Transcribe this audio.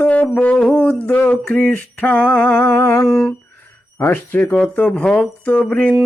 বৌদ্ধ খ্রিস্টান, আসছে কত ভক্তবৃন্দ।